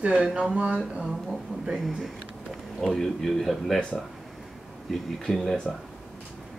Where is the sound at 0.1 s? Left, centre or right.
Centre.